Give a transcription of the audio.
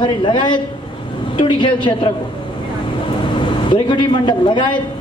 लगायत टुँडिखेल क्षेत्रको भृकुटी मण्डप लगायत।